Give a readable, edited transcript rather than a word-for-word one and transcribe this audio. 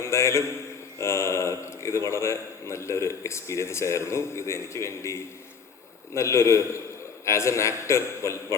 എന്തായാലും ഇത് വളരെ നല്ലൊരു എക്സ്പീരിയൻസ് ആയിരുന്നു. ഇത് എനിക്ക് വേണ്ടി നല്ലൊരു, as an actor.